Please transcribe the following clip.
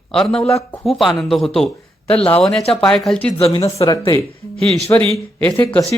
अर्णवला खूप आनंद होतो, तर लावण्याच्या पायाखालची जमीनच सरकते. ही ईश्वरी येथे कशी?